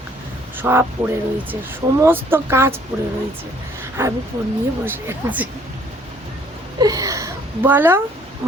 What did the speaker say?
সব পড়ে রয়েছে, সমস্ত কাজ পড়ে রয়েছে, আর আমি ফোন নিয়ে বসে আছি। বলো।